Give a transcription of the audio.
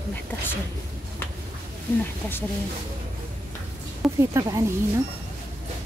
11 ريال، هنا 11 ريال. وفي طبعا هنا.